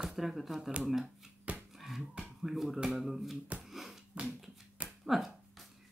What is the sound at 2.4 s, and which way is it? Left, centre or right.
Speech, centre.